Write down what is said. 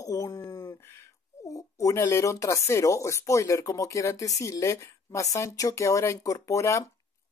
Un alerón trasero, o spoiler como quieran decirle, más ancho, que ahora incorpora.